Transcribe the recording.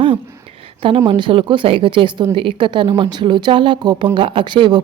తన మనుషులకు సైగ చేస్తుంది. ఇక తన మనుషులు చాలా కోపంగా అక్షయ్.